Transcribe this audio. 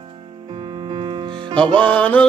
I wanna